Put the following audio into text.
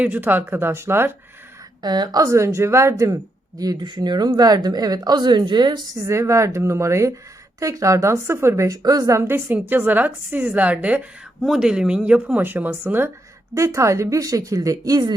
Mevcut arkadaşlar. Az önce verdim diye düşünüyorum. Verdim. Evet, az önce size verdim numarayı. Tekrardan 05 Özlem Desing yazarak sizler de modelimin yapım aşamasını detaylı bir şekilde izleyin.